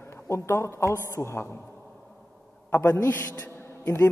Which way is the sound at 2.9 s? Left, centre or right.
Left.